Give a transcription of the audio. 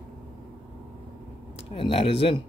And that is in.